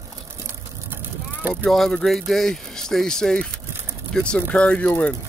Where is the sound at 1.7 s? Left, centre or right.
Centre; by 4.9 s left.